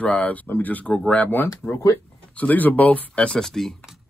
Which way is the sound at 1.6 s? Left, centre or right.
Left.